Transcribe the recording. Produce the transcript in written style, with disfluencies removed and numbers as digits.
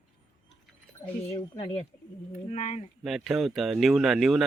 काय उपनाडी. नाही नाही. नाही ठेवता निवना निवना.